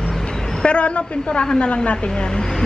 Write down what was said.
Pero ano, pinturahan na lang natin yan.